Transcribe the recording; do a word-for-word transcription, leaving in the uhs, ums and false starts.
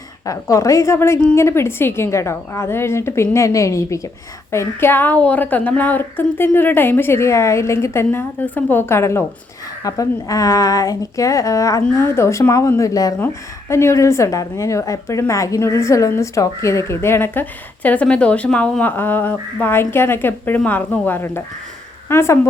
കുറേയൊക്കെ അവളിങ്ങനെ പിടിച്ച് നിൽക്കും കേട്ടോ. അത് കഴിഞ്ഞിട്ട് പിന്നെ എന്നെ എണീപ്പിക്കും. അപ്പോൾ എനിക്ക് ആ ഉറക്കം, നമ്മൾ ആ ഉറക്കത്തിന്റെ ഒരു ടൈം ശരിയായില്ലെങ്കിൽ തന്നെ ആ ദിവസം പോക്കാണല്ലോ. അപ്പം എനിക്ക് അന്ന് ദോശമാവൊന്നും ഇല്ലായിരുന്നു. അപ്പം ന്യൂഡിൽസ് ഉണ്ടായിരുന്നു. ഞാൻ എപ്പോഴും മാഗി ന്യൂഡിൽസ് എല്ലാം ഒന്ന് സ്റ്റോക്ക് ചെയ്തേക്കും. ഇതേ കണക്ക് ചില സമയം ദോശമാവ് വാങ്ങിക്കാനൊക്കെ എപ്പോഴും മറന്നു പോകാറുണ്ട്. ആ സംഭവം.